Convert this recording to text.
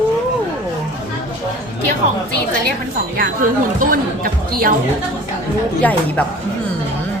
เกี๊ยวของจีนจะเรียกเป็นสองอย่างคือหุ่นตุ้นกับเกี๊ยว ลูกใหญ่แบบอื้อหือ